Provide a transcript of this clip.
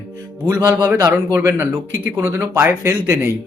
ভুলভালভাবে ধারণ করবেন না। লক্ষ্মীকে কোনোদিনও পায়ে ফেলতে নেই।